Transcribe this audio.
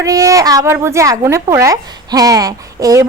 আবার বুঝি আগুনে পোড়ায়। হ্যাঁ, এই।